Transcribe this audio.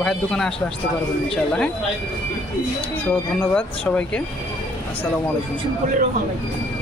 ভাইয়ের দোকানে আসলে আসতে পারবেন ইনশাআল্লাহ। হ্যাঁ, সো ধন্যবাদ সবাইকে, আসসালামু আলাইকুম।